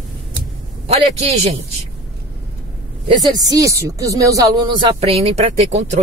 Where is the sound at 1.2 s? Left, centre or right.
Right.